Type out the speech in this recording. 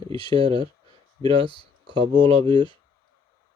İşe yarar. Biraz kaba olabilir.